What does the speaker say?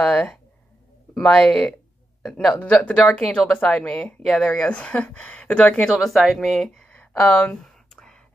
The Dark Angel Beside Me. Yeah, there he goes. The Dark Angel Beside Me.